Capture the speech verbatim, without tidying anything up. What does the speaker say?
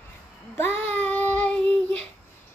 Bye!